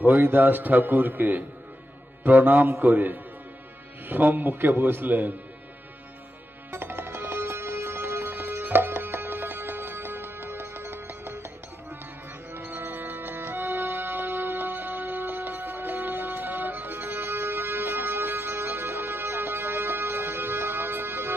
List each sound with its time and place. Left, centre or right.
0.2 s a man's voice: right
2.2 s music: right
4.1 s a man's voice: right
6.7 s music: right
12.5 s music: right